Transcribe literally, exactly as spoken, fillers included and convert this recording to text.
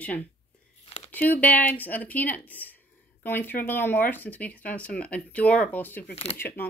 Two bags of the peanuts. Going through a little more since we have some adorable super cute chipmunk.